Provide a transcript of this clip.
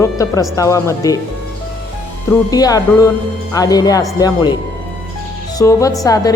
उपरोक्त प्रस्तावामध्ये त्रुटी आढळून आलेल्या असल्यामुळे सोबत सादर.